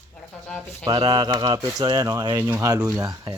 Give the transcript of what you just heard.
Para kakapit sa Para kakapit. So ayan, oh, ayan yung halo niya. Ayan.